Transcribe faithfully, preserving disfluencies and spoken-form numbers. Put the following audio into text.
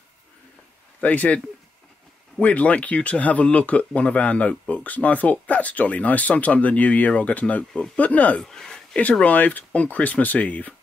They said, we'd like you to have a look at one of our notebooks. And I thought, that's jolly nice. Sometime in the new year I'll get a notebook. But no, it arrived on Christmas Eve.